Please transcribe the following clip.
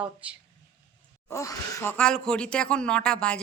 হচ্ছে। ও সকাল ঘড়িতে এখন 9টা বাজে।